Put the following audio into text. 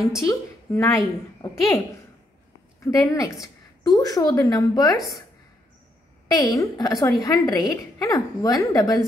99. Okay, then next, to show the numbers 10, sorry, 100, है ना, 100.